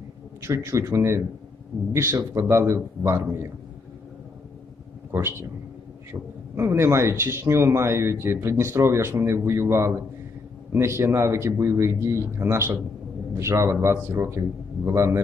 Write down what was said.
Чуть-чуть вони більше вкладали в армію коштів. Щоб, ну, вони мають Чечню, мають Придністров'я, що вони воювали. В них є навики бойових дій, а наша держава 20 років вела.